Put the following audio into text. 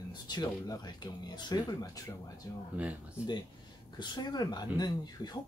수치가 올라갈 경우에 수액을 맞추라고 하죠. 네, 맞습니다. 근데 그 수액을 맞는 그